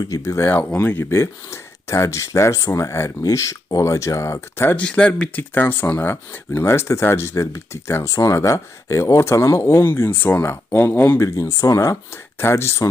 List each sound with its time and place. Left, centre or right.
0.0 s speech: left
0.4 s speech: left
4.8 s speech: centre
5.4 s speech: left
11.3 s speech: left